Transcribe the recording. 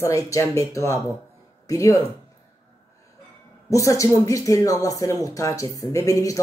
Sana edeceğim beddua bu. Biliyorum. Bu saçımın bir telini Allah sana muhtaç etsin ve beni bir